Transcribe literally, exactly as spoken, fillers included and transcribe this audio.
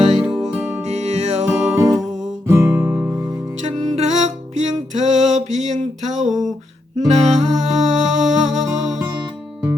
ดวงเดียว ฉันรักเพียงเธอเพียงเท่านั้น